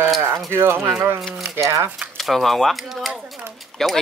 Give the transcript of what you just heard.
Ăn chưa không ăn đâu, ăn chè hả? Ngon ngon quá. Giống.